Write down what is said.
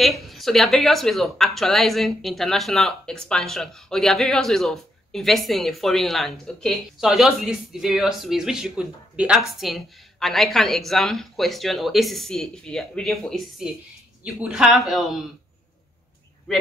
Okay, so there are various ways of actualizing international expansion, or there are various ways of investing in a foreign land. Okay, so I'll just list the various ways which you could be asked in an ICAN exam question or ACCA if you're reading for ACCA. You could have